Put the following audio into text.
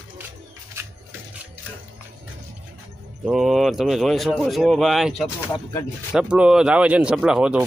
તો તમે જોઈ શકો છો ભાઈ. છપલો કાપી કાઢી. સપલો ધાવે છે ને સપલા હોતો.